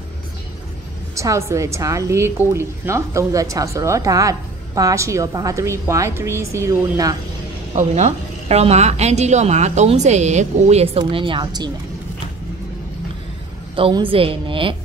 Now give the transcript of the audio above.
6ဆွဲချ4 9လီနော်36ဆိုတော့ဒါကဘာရှိတော့ဘာ3.309ဟုတ်ပြီနော်။အဲ့တော့မှ anti log မှာ30ရဲ့9ရဲ့စုံတဲ့နေရာကိုကြည့်မယ်30နဲ့